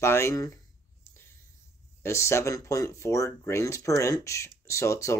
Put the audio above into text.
Fine is 7.4 grains per inch, so it's a